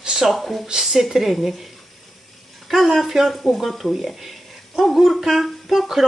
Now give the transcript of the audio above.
Soku z cytryny. Kalafior ugotuję. Ogórka pokroję.